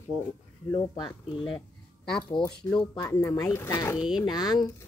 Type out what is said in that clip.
Po, lupa. Tapos lupa na may tae ng